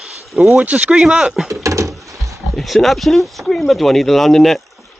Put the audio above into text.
Oh, it's a screamer. It's an absolute screamer. Do I need a landing net?